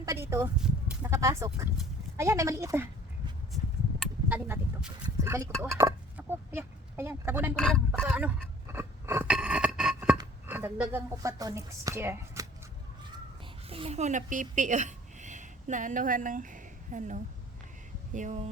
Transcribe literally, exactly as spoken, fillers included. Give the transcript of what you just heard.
Pa dito, nakapasok. Ayan, may maliit. Tanim natin to. So, ibalik ko to. Ako, ayan, ayan, tabunan ko na lang. Baka ano. Dagdagan ko pa to next year. Tingnan mo, napipi. Oh. Na anuhan ng, ano, yung.